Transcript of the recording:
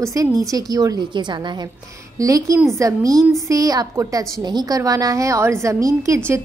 उसे नीचे की ओर लेके जाना है, लेकिन ज़मीन से आपको टच नहीं करवाना है और ज़मीन के जितने